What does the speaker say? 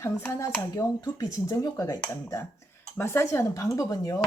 항산화 작용, 두피 진정 효과가 있답니다. 마사지하는 방법은요.